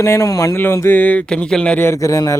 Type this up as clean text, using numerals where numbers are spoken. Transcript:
நம்ம மண்ணில் வந்து கெமிக்கல் நிறையா இருக்கிறதுனால.